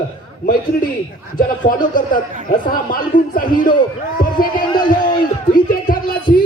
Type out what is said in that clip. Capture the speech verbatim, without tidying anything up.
मैत्रिणी ज्याला फॉलो करतात असा हा मालगुंडचा hero. Perfect angle hold, इथे ठरला.